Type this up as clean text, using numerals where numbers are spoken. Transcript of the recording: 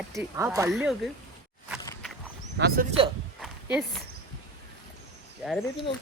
ആ പള്ളി നോക്ക്, ആസ്വദിച്ചോ? യെസ്. ഞാനത്.